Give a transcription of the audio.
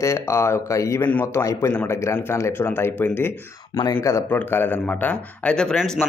ఆ యొక్క ఈవెంట్ మొత్తం అయిపోయింది అనమాట. Grand final episode అంతా అయిపోయింది, మనం ఇంకా అది అప్లోడ్ కాలేదనమాట. అయితే ఫ్రెండ్స్, మనం